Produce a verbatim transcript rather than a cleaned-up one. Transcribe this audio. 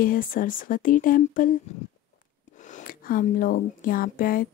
ये है सरस्वती टेम्पल। हम लोग यहाँ पे आए।